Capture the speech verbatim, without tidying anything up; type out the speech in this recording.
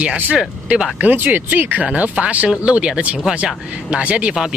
也是对吧？根据最可能发生漏点的情况下，哪些地方比。